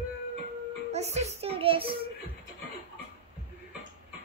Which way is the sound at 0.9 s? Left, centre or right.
Right.